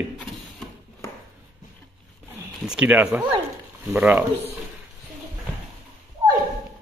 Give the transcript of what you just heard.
Deschide asta. Bravo.